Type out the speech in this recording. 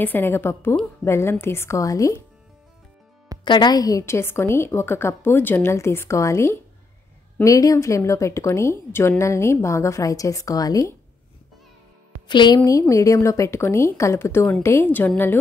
శనగపప్పు, బెల్లం తీసుకోవాలి. కడాయి హీట్ చేసుకొని 1 కప్పు జొన్నలు తీసుకోవాలి. మీడియం ఫ్లేమ్లో పెట్టుకొని జొన్నల్ని బాగా ఫ్రై చేసుకోవాలి. ఫ్లేమ్ని మీడియంలో పెట్టుకొని కలుపుతూ ఉంటే జొన్నలు